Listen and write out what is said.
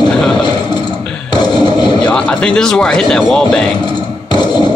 Yeah, I think this is where I hit that wall bang.